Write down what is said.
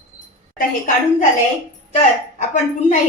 आता हे काढून झालंय, तर आपण पुन्हा.